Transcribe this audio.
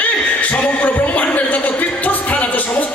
সমগ্র ব্রহ্মাণ্ডের যত তীর্থস্থান আছে সমস্ত।